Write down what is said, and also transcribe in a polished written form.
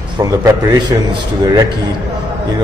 From the preparations to the recce,